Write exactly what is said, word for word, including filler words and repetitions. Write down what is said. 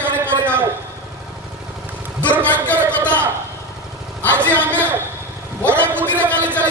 ଆଣିପାରିନାହୁଁ। ଦୁର୍ଭାଗ୍ୟର କଥା, ଆଜି ଆମେ ପର ବୁଦ୍ଧିରେ ଚାଲି ଚାଲି।